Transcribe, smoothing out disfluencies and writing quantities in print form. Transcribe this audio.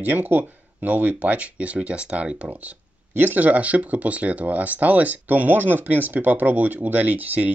демку, новый патч, если у тебя старый проц. Если же ошибка после этого осталась, то можно, в принципе, попробовать удалить все.